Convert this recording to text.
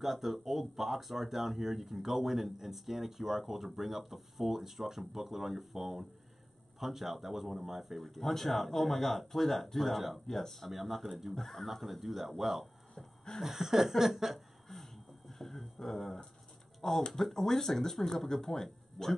Got the old box art down here. You can go in and scan a QR code to bring up the full instruction booklet on your phone. Punch Out. That was one of my favorite games. Punch Out. Oh my God. Play that. Do that Punch Out. Yes. I mean, I'm not gonna do that well. Oh, but wait a second. This brings up a good point. What?